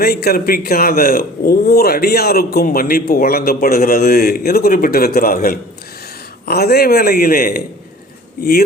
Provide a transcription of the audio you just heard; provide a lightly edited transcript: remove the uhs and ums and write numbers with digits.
இணை கற்பிக்காத ஒவ்வொரு அடியாருக்கும் மன்னிப்பு வழங்கப்படுகிறது என்று குறிப்பிட்டிருக்கிறார்கள். அதே வேளையிலே.